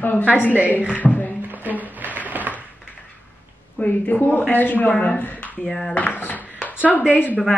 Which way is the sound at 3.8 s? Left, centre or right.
Left.